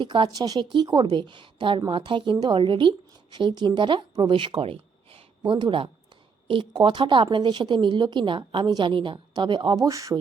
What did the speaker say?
কাজটা সে কী করবে তার মাথায় কিন্তু অলরেডি সেই চিন্তাটা প্রবেশ করে। বন্ধুরা, এই কথাটা আপনাদের সাথে মিলল কি না আমি জানি না, তবে অবশ্যই।